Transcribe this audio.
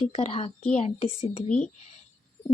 Sticker ಹಾಕಿ ಅಂಟಿಸಿದ್ವಿ.